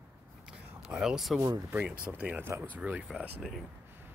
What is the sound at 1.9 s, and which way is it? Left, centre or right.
Speech, centre.